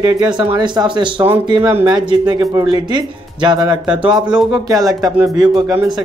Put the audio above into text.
Gladiators हमारे हिसाब से स्ट्रॉन्ग टीम है, मैच जीतने की प्रोबेबिलिटी ज़्यादा रखता है। तो आप लोगों को क्या लगता है, अपने व्यू को कमेंट।